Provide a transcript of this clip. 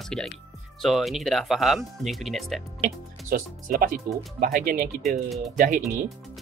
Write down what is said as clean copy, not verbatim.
Sekejap lagi. So ini kita dah faham, jadi kita pergi next step. Okay. So selepas itu, bahagian yang kita jahit ini.